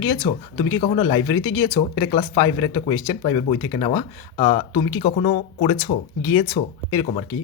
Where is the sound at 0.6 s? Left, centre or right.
Left.